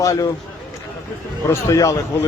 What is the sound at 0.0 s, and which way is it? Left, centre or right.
Speech, left.